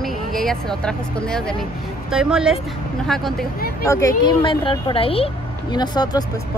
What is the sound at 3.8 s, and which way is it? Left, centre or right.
Speech, centre.